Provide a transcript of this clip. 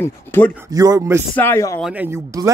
Put your Messiah on and you bless.